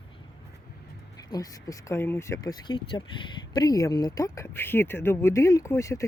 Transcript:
Ось спускаємося по східцям. Приємно, так? Вхід до будинку ось.